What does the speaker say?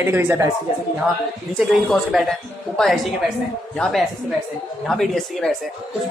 Categories है bats की, जैसे कि यहाँ नीचे ग्रीन कॉस के बैट है, ऊपर HD के बैट्स हैं, यहाँ पे SS के बैट्स हैं, यहाँ पे DSC के बैट्स हैं। कुछ।